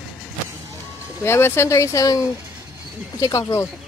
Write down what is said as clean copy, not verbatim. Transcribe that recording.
We have a 737 takeoff roll.